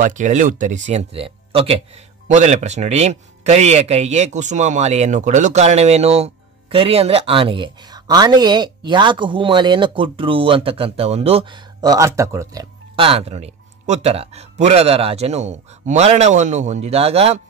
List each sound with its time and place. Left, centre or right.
0.0 s a man's voice: right